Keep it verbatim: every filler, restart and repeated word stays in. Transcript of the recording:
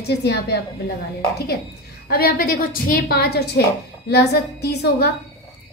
यहाँ पे आप लगा लेना, ठीक है। अब यहाँ पे देखो छः पाँच और छः लसा तीस होगा।